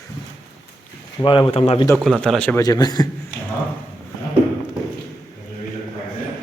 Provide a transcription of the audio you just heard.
Uważaj, bo tam na widoku na tarasie będziemy. Aha. Dobra. Widok fajny.